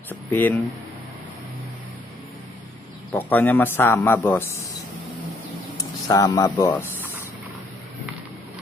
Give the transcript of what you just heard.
Spin. Pokoknya mah sama bos, sama bos.